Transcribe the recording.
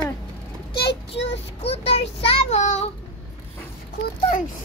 Get you scooter Sabo. Scooters.